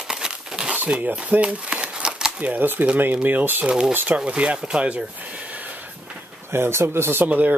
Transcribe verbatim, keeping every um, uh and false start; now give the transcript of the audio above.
Let's see, I think, yeah, this will be the main meal, so we'll start with the appetizer. And so this is some of their